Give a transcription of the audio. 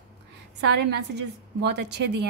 सारे मैसेजेस बहुत अच्छे दिए।